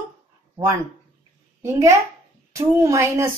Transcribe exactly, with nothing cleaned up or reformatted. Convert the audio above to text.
one. இங்க two minus.